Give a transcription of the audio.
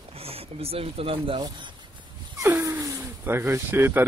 Aby se mi to nandal. Tak hoši, tady.